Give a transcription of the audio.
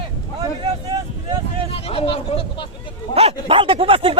Bal de kubas.